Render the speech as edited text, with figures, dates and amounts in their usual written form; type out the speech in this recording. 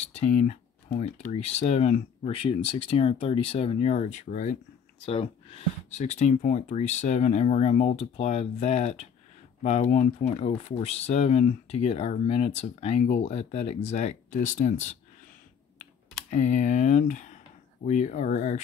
16.37. We're shooting 1,637 yards, right? So 16.37, and we're going to multiply that by 1.047 to get our minutes of angle at that exact distance. And we are